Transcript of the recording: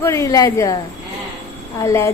করি লেজা। আর।